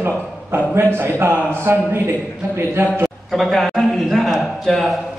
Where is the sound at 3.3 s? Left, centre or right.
Centre.